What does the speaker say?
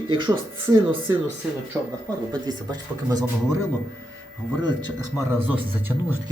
Якщо сильно, сильно, сильно чорна хмара, подивіться, бачите, поки ми з вами говорили, хмара зовсім затягнулася.